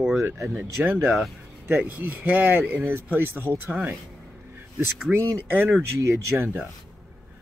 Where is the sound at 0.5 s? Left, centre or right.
Right.